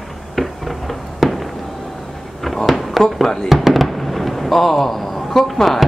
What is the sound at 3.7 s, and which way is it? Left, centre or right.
Fireworks, centre.